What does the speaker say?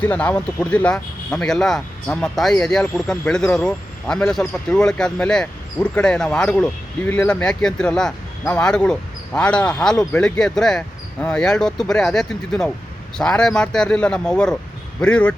ಇಲ್ಲ, ನಾವಂತೂ ಕುಡ್ದಿಲ್ಲ. ನಮಗೆಲ್ಲ ನಮ್ಮ ತಾಯಿ ಎದೆಹಾಲು ಕುಡ್ಕೊಂಡು ಬೆಳೆದಿರೋರು. ಆಮೇಲೆ ಸ್ವಲ್ಪ ತಿಳುವಳಿಕೆ ಆದಮೇಲೆ ಊರ ಕಡೆ ನಾವು ಆಡುಗಳು, ನೀವು ಇಲ್ಲೆಲ್ಲ ಮೇಕೆ ಅಂತೀರಲ್ಲ, ನಾವು ಆಡುಗಳು, ಆಡ ಹಾಲು ಬೆಳಗ್ಗೆ ಎದ್ದರೆ ಎರಡು ಹೊತ್ತು ಬರೀ ಅದೇ ತಿಂತಿದ್ವಿ ನಾವು. ಸಾರೇ ಮಾಡ್ತಾ ಇರಲಿಲ್ಲ ನಮ್ಮ ಅವ್ವರು, ಬರೀ ರೊಟ್ಟಿ.